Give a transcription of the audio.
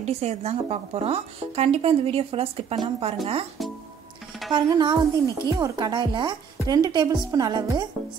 எப்படி செய்யறது தாங்க பார்க்க போகிறோம். கண்டிப்பாக இந்த வீடியோ ஃபுல்லாக ஸ்கிப் பண்ணாமல் பாருங்கள். நான் வந்து இன்றைக்கி ஒரு கடாயில் 2 டேபிள் ஸ்பூன் அளவு